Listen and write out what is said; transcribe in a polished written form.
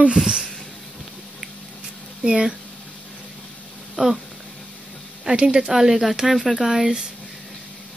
Yeah. Oh, I think that's all we got time for, guys.